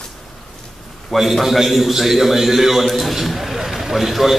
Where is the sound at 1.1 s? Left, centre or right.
Centre.